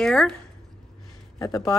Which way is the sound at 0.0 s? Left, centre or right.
Centre.